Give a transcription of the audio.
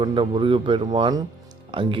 கொண்ட முருகப்பெருமான் அங்கே.